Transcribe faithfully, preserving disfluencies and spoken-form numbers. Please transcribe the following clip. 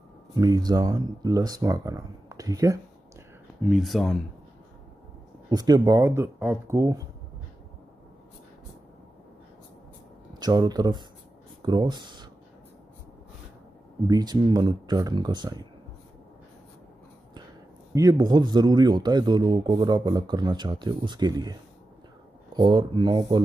मीज़ान plus माँ का नाम, ठीक है, मीज़ान। उसके बाद आपको चारों तरफ क्रॉस, बीच में मन उच्चारण का साइन। ये बहुत ज़रूरी होता है दो लोगों को अगर आप अलग करना चाहते हो उसके लिए। और नौ का।